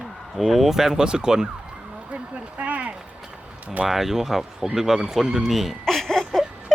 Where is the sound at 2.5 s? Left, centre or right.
Right.